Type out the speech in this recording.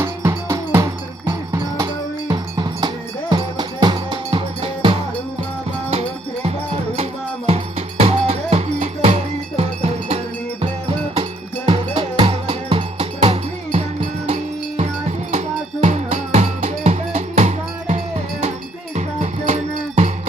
श्रीकृष्ण गवळी. जय देव जय देव जय बाळू मामा, ओ श्री बाळू मामा, आरती करीतो तो चरणी प्रेम. जय देव जय. पृथ्वी जन्म मी आधीपासून, पेटती झाडे अंती साक्षण.